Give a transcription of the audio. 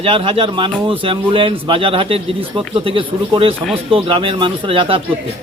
হাজার হাজার মানুষ, অ্যাম্বুলেন্স, বাজারহাটের জিনিসপত্র থেকে শুরু করে সমস্ত গ্রামের মানুষরা যাতায়াত করতে।